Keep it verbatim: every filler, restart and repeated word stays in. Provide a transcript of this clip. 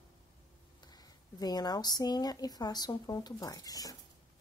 Venho na alcinha e faço um ponto baixo.